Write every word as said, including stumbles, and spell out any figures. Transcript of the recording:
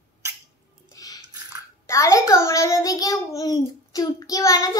তাহলে তোমরা যদি কেউ চুটকি বানাতে।